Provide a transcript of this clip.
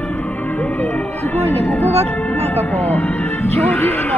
すごいね、ここがなんかこう、恐竜の。